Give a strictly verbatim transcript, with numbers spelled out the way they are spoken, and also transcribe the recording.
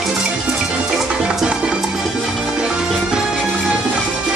(no speech)